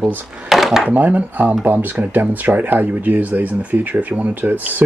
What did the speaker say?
At the moment, but I'm just going to demonstrate how you would use these in the future if you wanted to. It's